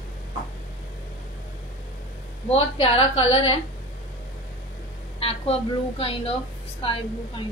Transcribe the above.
बहुत प्यारा कलर है, aqua blue kind of, sky blue kind.